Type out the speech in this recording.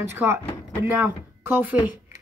Caught, but now Kofi.